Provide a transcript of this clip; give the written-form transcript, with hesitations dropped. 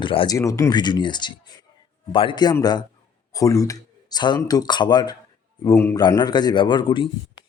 আজকে নতুন ভিডিও নিয়ে আসছি। বাড়িতে আমরা হলুদ সাধারণত খাবার এবং রান্নার কাজে ব্যবহার করি।